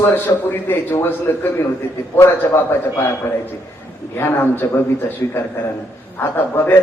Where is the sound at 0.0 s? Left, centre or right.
Left.